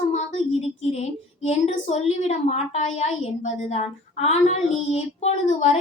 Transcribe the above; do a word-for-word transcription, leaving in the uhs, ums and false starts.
இருக்கிறேன் என்று சொல்லிவிட மாட்டாயா என்பதுதான். ஆனால் நீ இப்பொழுது வரை.